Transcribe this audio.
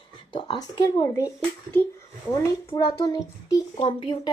তো আজকের পর্বে একটি অনেক পুরাতন একটি কম্পিউটার।